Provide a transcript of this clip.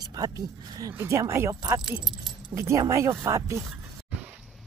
Папи? Где мое папи? Где мое папи?